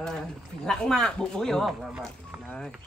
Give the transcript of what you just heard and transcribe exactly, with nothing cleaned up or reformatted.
Phải lãng mạn, bố bố hiểu không? Lãng mạn. Đấy.